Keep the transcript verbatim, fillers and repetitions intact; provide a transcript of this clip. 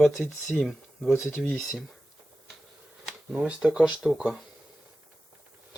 двадцять сім, двадцять вісім. Ну, ось така штука.